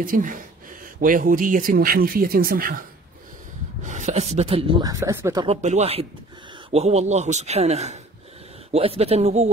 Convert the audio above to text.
ويهودية وحنيفية سمحة. فأثبت الرب الواحد وهو الله سبحانه، وأثبت النبوة.